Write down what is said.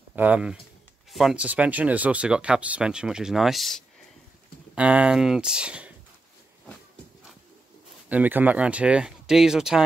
Front suspension, it's also got cab suspension, which is nice. And then we come back around here, diesel tank.